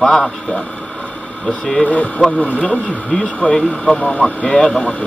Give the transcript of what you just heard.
Faixa, você corre um grande risco aí de tomar uma queda, uma